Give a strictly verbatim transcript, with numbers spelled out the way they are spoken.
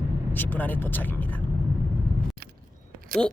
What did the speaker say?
십 분 안에 도착입니다. 오!